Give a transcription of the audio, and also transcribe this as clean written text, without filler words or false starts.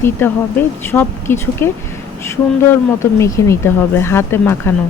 দিতে হবে। সব কিছুকে সুন্দর মতো মেখে নিতে হবে হাতে মাখানো।